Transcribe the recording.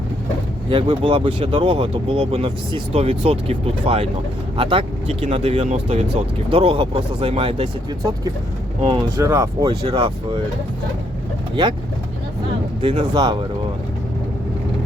Якби була б ще дорога, то було б на всі 100% тут файно. А так тільки на 90%. Дорога просто займає 10%. О, жираф, ой, жираф. Як? Динозавр, о.